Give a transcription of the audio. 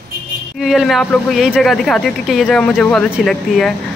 Usual मैं आप लोगों को यही जगह दिखाती हूँ क्योंकि ये जगह मुझे बहुत अच्छी लगती है।